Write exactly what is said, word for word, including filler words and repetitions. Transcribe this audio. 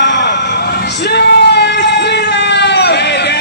Jai Shriram.